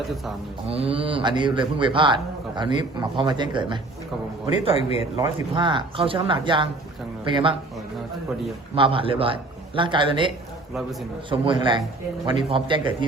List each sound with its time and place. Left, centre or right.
0.7 s a man's voice: right
4.8 s speech: left
5.1 s a man's voice: centre
8.7 s a man's voice: centre